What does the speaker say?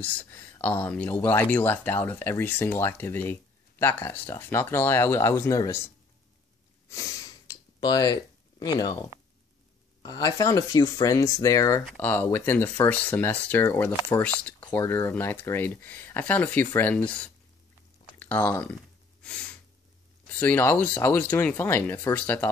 You know, will I be left out of every single activity? That kind of stuff. Not gonna lie, I was nervous. But, you know, I found a few friends there within the first semester or the first quarter of ninth grade. I found a few friends. So, you know, I was doing fine. At first I thought